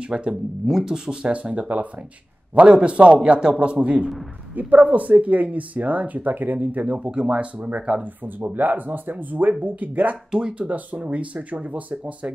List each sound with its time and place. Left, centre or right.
0.0 s a man's voice: right
0.7 s speech: centre
1.2 s speech: right
2.7 s a man's voice: right
4.6 s speech: right
7.0 s a man's voice: right
8.5 s speech: right